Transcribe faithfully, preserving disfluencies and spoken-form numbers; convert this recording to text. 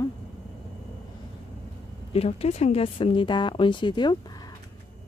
이렇게 생겼습니다. 온시디움.